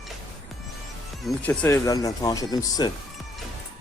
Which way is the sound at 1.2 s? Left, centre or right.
Centre.